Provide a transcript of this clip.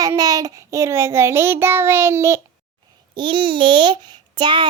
12 ಇರುವೆಗಳು ಇದ್ದಾವೆ ಇಲ್ಲಿ. ಇಲ್ಲಿ.